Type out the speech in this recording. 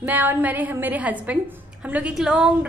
मैं और मेरे हस्बैंड हम लोग एक लॉन्ग।